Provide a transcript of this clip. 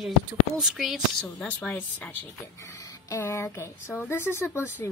To full screen, so that's why it's actually good. And okay, so this is supposed to be